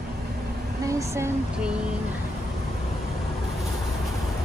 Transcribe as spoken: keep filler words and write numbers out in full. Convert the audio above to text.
Nice and clean.